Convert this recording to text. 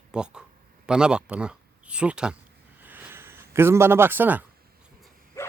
Bak. Bana bak bana. Sultan. Kızım bana baksana.